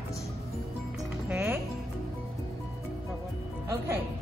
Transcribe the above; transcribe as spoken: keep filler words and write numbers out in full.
Okay. Okay.